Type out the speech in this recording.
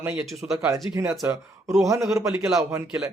नाही याची सुद्धा काळजी घेण्याचं रोहा नगरपालिकेला आवाहन केलंय.